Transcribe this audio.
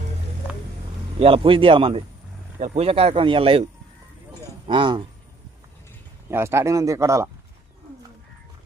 ఇవాళ పూజ తీయాలి మంది. ఇవాళ పూజ కార్యక్రమం ఇవాళ లైవ్. ఇవాళ స్టార్టింగ్ నుంచి ఇక్కడ.